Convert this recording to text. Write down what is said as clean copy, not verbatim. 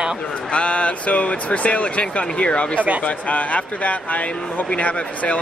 So it's for sale at Gen Con here, obviously, but after that, I'm hoping to have it for sale.